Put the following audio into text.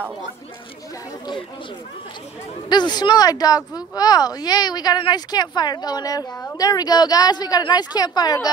Doesn't smell like dog poop. Oh, yay, we got a nice campfire going there. There we go, guys. We got a nice campfire going.